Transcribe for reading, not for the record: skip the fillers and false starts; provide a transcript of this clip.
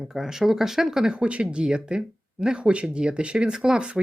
Що Лукашенко не хоче діяти, не хоче діяти, що він склав свої.